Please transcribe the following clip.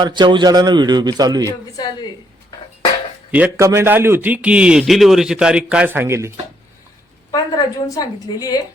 च्या उजाडानं व्हिडिओ बी चालू आहे. बी चालू आहे. एक कमेंट आली होती की डिलिव्हरीची तारीख काय सांगेली? 15 जून सांगितलेली आहे.